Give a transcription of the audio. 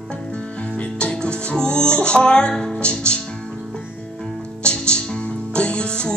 It take a fool heart, playing fool.